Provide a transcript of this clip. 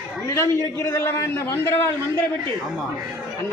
உன்னிடம் இருக்கிறதல்லவா இந்த மந்திரவாள் மந்திரப்பெட்டி. ஆமா. அந்த